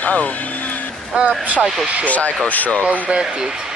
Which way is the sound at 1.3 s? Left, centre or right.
Right.